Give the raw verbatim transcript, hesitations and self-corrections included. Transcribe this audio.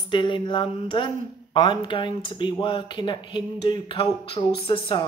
Still in London. I'm going to be working at Hindu Cultural Society.